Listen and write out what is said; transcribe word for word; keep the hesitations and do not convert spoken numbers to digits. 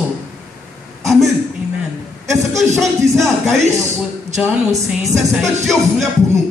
Amen. Amen. Et ce que Jean disait à Gaïus, And what John was saying c'est ce que Dieu voulait pour nous.